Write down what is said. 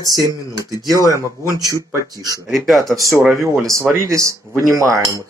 7 минут и делаем огонь чуть потише. Ребята, все, равиоли сварились, вынимаем их.